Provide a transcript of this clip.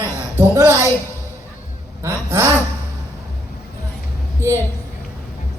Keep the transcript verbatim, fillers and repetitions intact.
ถุงเท่าไหร่ ฮะ ฮะ เย่